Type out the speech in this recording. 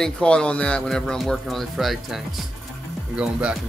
Getting caught on that whenever I'm working on the frag tanks and going back and